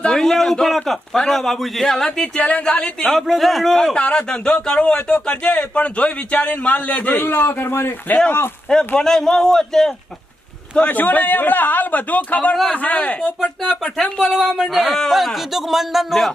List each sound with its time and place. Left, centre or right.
0.0 s a man's voice: centre
2.2 s a man's voice: left
3.0 s a man's voice: centre
3.9 s a man's voice: left
7.3 s a man's voice: left
9.0 s a man's voice: centre
10.8 s a man's voice: left
13.8 s a man's voice: centre
14.4 s a man's voice: centre